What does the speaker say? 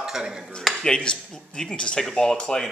Cutting a groove. Yeah, you can just take a ball of clay and